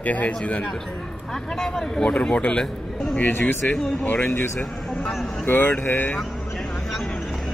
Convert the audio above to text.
क्या है चीज़ अंदर? वाटर बॉटल है, ये जूस है, ऑरेंज जूस है, कर्ड है।